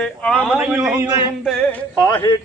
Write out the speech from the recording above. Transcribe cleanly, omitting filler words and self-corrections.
عام نہیں ہوندے۔ پھاہے۔